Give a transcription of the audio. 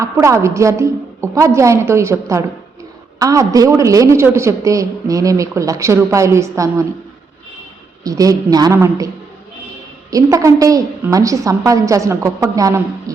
అప్పుడు ఆ విద్యార్థి ఉపాధ్యాయునితో చెప్తాడు, ఆ దేవుడు లేని చోటు చెప్తే నేనే మీకు 1,00,000 రూపాయలు ఇస్తాను అని. ఇదే జ్ఞానం అంటే. ఇంతకంటే మనిషి సంపాదించాల్సిన గొప్ప జ్ఞానం.